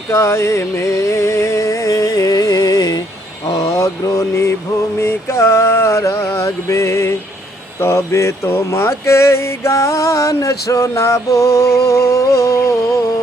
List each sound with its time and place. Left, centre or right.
0.1 s music: left
3.4 s mantra: left
4.9 s a sound: left